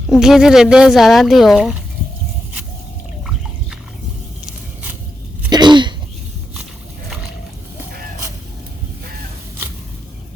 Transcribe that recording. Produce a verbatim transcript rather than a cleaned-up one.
গেদিরে দিয়ে জ্বালা দিও।